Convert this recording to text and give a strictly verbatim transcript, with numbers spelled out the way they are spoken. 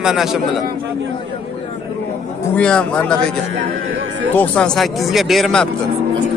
Mana shu bilan. Bu ham anaqa ekan. to'qson sakkiz ga bermabdi.